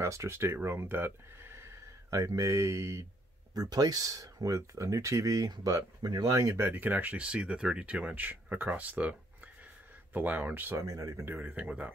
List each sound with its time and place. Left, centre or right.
0.0 s speech: right
2.0 s speech: right
3.5 s speech: right
6.5 s speech: right
6.8 s speech: right
10.1 s speech: right
10.7 s speech: right
11.3 s speech: right